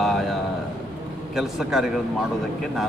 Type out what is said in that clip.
ಕೆಲಸ ಕಾರ್ಯಗಳನ್ನು ಮಾಡೋದಕ್ಕೆ ನಾನು.